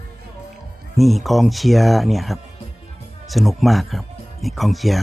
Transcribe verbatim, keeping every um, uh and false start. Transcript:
นี่กองเชียร์เนี่ยครับ สนุกมากครับนี่กองเชียร์